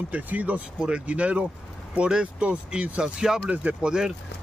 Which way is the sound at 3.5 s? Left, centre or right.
Right.